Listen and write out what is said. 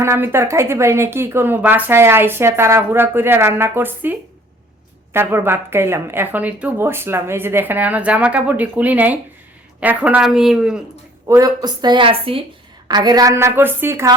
আমি তো আর খাইতে পারি না, কি করবো, বাসায় আইসা তাড়াহুড়া করে রান্না করছি, তারপর ভাত খাইলাম। এখন একটু বসলাম। এই যে দেখেন এখন জামা কাপড়টি খুলি নাই, এখন আমি ওই অবস্থায় আছি। আগে রান্না করছি, খাওয়া।